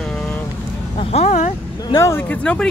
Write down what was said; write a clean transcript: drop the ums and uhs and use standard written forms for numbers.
Uh-huh. No, because nobody.